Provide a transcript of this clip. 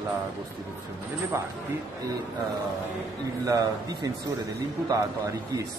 La costituzione delle parti e il difensore dell'imputato ha richiesto